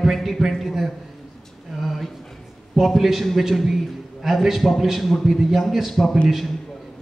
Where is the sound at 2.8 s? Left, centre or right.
Centre.